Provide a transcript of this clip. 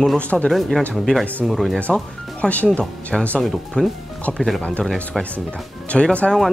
로스터들은 이런 장비가 있음으로 인해서 훨씬 더 재현성이 높은 커피들을 만들어낼 수가 있습니다. 저희가 사용하는